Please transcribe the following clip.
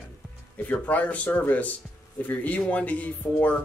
If your prior service, if you're E1 to E4,